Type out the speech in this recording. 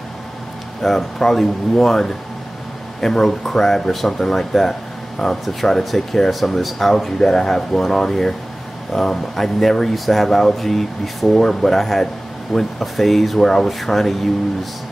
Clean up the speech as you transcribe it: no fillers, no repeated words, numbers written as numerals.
Probably one emerald crab or something like that to try to take care of some of this algae that I have going on here. I never used to have algae before, but I had went a phase where I was trying to use